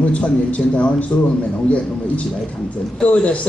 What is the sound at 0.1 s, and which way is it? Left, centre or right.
Speech, left.